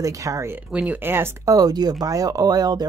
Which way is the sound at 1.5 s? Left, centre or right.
Right.